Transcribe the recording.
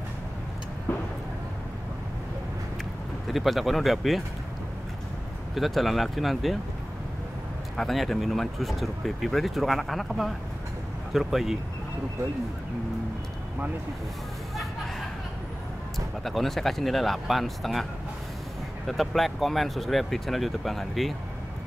Jadi batagornya udah habis. Kita jalan lagi nanti. Katanya ada minuman jus jeruk baby. Berarti jeruk anak-anak apa? Jeruk bayi. Jeruk bayi. Manis itu. Batagornya saya kasih nilai 8,5. Tetap like, comment, subscribe di channel YouTube Bang Handry.